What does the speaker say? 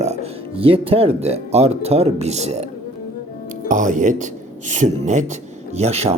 Yeter de artar bize. Ayet, sünnet, yaşam.